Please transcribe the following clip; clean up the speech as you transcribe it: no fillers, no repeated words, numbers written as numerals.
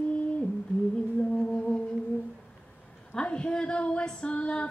Below. I hear the whistle of